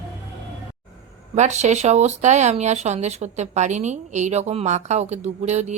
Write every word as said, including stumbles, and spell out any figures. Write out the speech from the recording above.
But শেষ অবস্থায় আমি আর সন্দেশ করতে পারিনি। এই রকম মাখা ওকে দুপুরেও দিয়ে।